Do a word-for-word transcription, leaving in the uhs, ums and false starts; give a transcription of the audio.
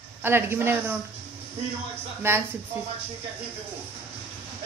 ಅಲ್ಲಿ ಅಡ್ಗೆ ಮನ್ಯಾಗ ಅದ ನೋಡ್ರಿ, ಮ್ಯಾಗ ಸಿಕ್ಸಿ.